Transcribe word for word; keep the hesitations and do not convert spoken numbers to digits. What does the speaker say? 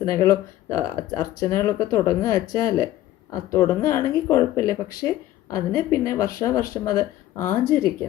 അർച്ചനകളോ അർച്ചനകളൊക്കെ തുടങ്ങുക വെച്ചാൽ, അത് തുടങ്ങുകയാണെങ്കിൽ കുഴപ്പമില്ല. പക്ഷേ അതിനെ പിന്നെ വർഷാവർഷം അത് ആചരിക്കണം.